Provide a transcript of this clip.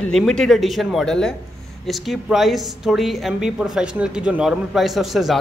Limited edition model है। इसकी price थोड़ी MB professional की जो नॉर्मल प्राइस है उससे ज़्यादा।